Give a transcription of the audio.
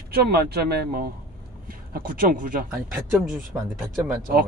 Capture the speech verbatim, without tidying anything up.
십 점 만점에 뭐 한 구 점 구 점. 아니, 백 점 주시면 안 돼. 백 점 만점. 어.